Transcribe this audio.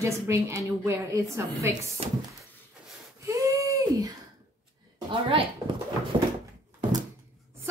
Just bring anywhere. It's a fix. Hey. All right.